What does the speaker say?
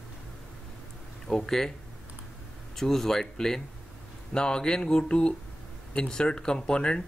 OK, choose white plane. Now again go to insert component.